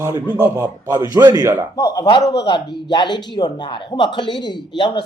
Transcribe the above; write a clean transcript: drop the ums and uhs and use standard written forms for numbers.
ဘာလဲမင်းကဘာပဲရွဲ့နေတာလား။ မဟုတ်အဘတို့ဘက်ကဒီຢာလေးထိတော့နာတယ်ဟိုမှာကလေးတွေအယောက်